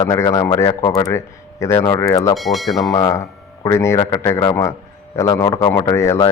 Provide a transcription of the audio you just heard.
ಕನ್ನಡಿಗನ ಮರೆಯಕ್ಕೆ ಹೋಗ್ಬೇಡ್ರಿ. ಇದೇ ನೋಡ್ರಿ ಎಲ್ಲ ಪೂರ್ತಿ ನಮ್ಮ ಕುಡಿ ನೀರ ಕಟ್ಟೆ ಗ್ರಾಮ ಎಲ್ಲ ನೋಡ್ಕೊಂಬಿಟ್ರಿ ಎಲ್ಲ.